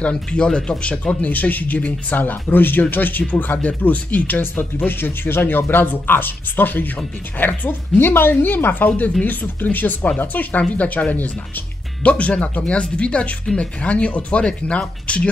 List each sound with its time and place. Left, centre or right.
0.0 s speech: left